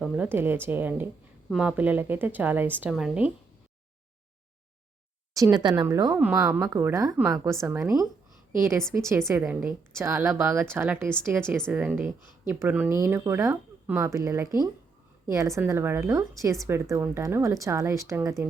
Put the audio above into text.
రూపంలో తెలియచేయండి. మా పిల్లలకైతే చాలా ఇష్టం అండి. చిన్నతనంలో మా అమ్మ కూడా మా కోసమని ఈ రెసిపీ చేసేదండి. చాలా బాగా చాలా టేస్టీగా చేసేదండి. ఇప్పుడు నేను కూడా మా పిల్లలకి ఈ అలసందల వడలు చేసి పెడుతూ ఉంటాను. వాళ్ళు చాలా ఇష్టంగా తింటారు.